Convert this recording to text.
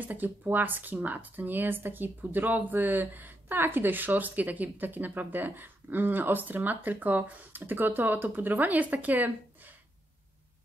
Taki płaski mat, to nie jest taki pudrowy, taki dość szorstki, taki naprawdę ostry mat, tylko to pudrowanie jest takie.